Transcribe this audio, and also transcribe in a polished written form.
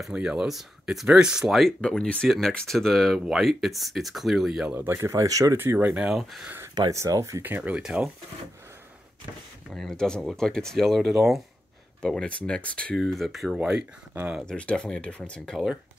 Definitely yellows. It's very slight, but when you see it next to the white, it's clearly yellowed. Like if I showed it to you right now by itself, you can't really tell. I mean, it doesn't look like it's yellowed at all, but when it's next to the pure white, there's definitely a difference in color.